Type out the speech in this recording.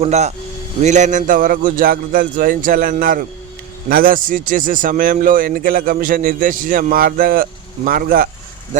వీలైనంత వరకు జాగ్రత్తలు వహించాలన్నారు. నగదు సీజ్ చేసే సమయంలో ఎన్నికల కమిషన్ నిర్దేశించిన మార్గ.